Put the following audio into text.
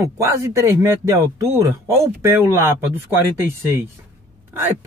Quase 3 metros de altura. Olha o pé, o lapa dos 46. Ai,